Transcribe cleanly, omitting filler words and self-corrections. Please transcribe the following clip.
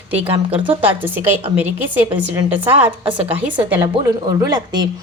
ते काम करत होतात जसे काही अमेरिकेचे प्रेसिडेंटच आहात असं काहीसं त्याला बोलून ओरडू लागते.